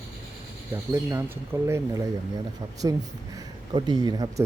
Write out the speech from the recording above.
อยากเล่นน้ำฉันก็เล่นอะไรอย่างเงี้ยนะครับ ซึ่ง ก็ดีนะครับ